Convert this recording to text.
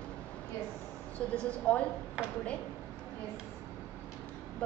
Yes. So this is all for today. Yes.